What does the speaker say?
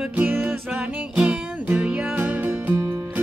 Kids running in the yard.